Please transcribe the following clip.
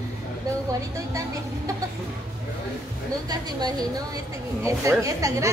Don Juanito hoy está nervioso. Nunca se imaginó esta gran.